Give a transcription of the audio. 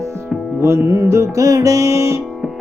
ಒಂದು ಕಡೆ.